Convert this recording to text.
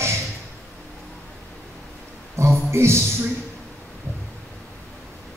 Of history.